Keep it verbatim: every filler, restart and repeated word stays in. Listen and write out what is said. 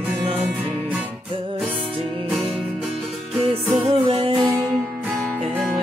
Hungry and thirsty, kiss the rain. And